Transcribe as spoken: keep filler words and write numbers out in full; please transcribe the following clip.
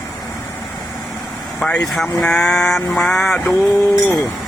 ไปทำงานมาดู